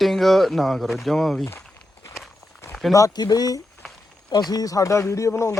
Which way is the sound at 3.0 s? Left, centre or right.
Left.